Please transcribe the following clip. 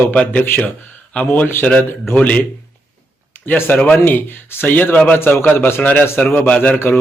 उपाध्यक्ष अमोल शरद ढोले या सर्वांनी सय्यद बाबा चौकात बसणाऱ्या सर्व बाजार.